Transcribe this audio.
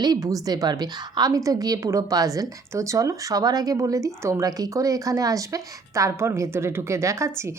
বুঝতে পারবে। আমি তো গিয়ে পুরো পাজল। তো চলো সবার আগে বলে দিই তোমরা কী করে এখানে আসবে, তারপর ভেতরে ঢুকে দেখাচ্ছি।